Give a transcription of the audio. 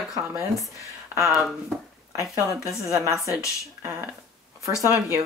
Comments. I feel that this is a message for some of you.